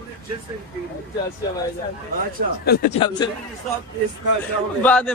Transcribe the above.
अच्छा अच्छा भाईजान। अच्छा चलते बाद।